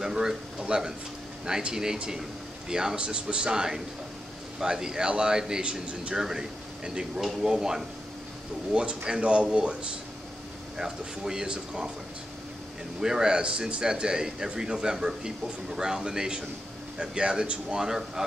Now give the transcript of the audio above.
November 11th, 1918, the armistice was signed by the Allied nations in Germany, ending World War I, the war to end all wars, after 4 years of conflict. And whereas since that day, every November, people from around the nation have gathered to honor our